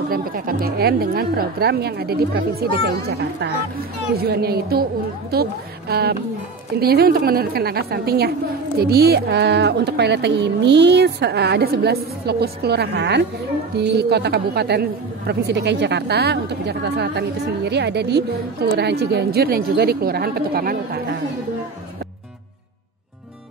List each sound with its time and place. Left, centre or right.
0.1 s a woman's voice: right
4.2 s a woman's voice: right